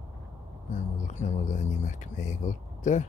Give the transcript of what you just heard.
Nem, azok nem az enyémek még ott.